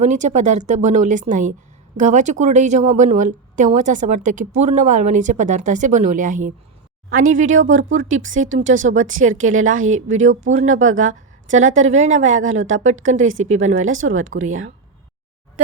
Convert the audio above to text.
वाळवणीचे पदार्थ बनवलेच नाही. गव्हाची कुरडई जेव्हा बनवल तेव्हाच असं वाटतं की पूर्ण वाळवणीचे पदार्थ असे बनवले आहे. आणि व्हिडिओ भरपूर टिप्सही तुमच्यासोबत शेअर केलेला आहे, व्हिडिओ पूर्ण बघा. चला तर वेळ न वाया घालवता पटकन रेसिपी बनवायला सुरुवात करूया.